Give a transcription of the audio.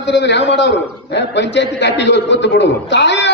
ಅಂದ್ರೆ ಯಾವ ಮಾಡೋರು? ಪಂಚಾಯತಿ ಕಾಟಿಗೆ ಹೋಗಿ ಕೂತು ಬಿಡುದು. ತಾಯಿ.